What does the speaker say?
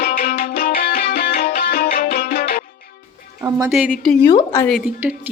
আমাদের এদিকটা ইউ আর এদিকটা টি।